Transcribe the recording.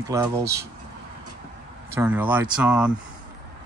Levels. Turn your lights on.